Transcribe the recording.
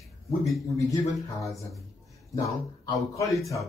Will be given as, now I will call it.